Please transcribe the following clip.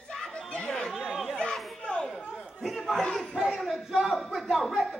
Anybody get paid on a job with direct